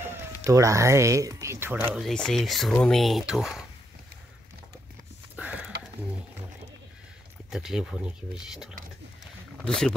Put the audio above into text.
थोड़ा है, थोड़ा जैसे शुरू में तो नहीं होने, तकलीफ होने की वजह से थोड़ा दूसरी।